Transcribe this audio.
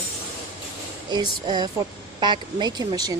Is for bag making machine.